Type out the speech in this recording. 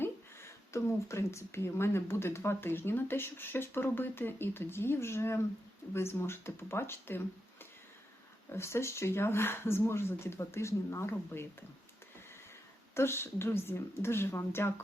Тому, в принципі, у мене буде 2 тижні на те, щоб щось поробити, і тоді вже ви зможете побачити все, що я зможу за ті 2 тижні наробити. Тож, друзі, дуже вам дякую.